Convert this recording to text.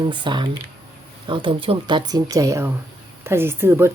13 เอาท่านผู้ชมตัดสินใจเอา ถ้าสิซื้อบ่